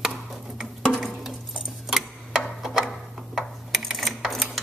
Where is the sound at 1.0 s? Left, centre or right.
Centre.